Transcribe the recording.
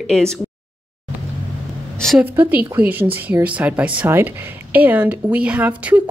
Is so I've put the equations here side by side, and we have two